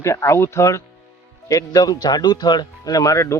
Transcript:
કે આવું થડ, એકદમ જાડું થડ અને મારે.